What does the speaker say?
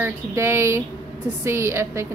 Today to see if they can.